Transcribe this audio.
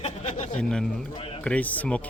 있는 Great Smoky.